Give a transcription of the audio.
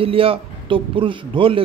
लिया तो पुरुष ढोल।